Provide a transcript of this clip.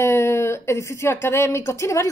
Edificios académicos, tiene varios.